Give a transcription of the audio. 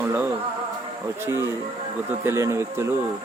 లో వచ్చి గుర్తు తెలియని వ్యక్తులు.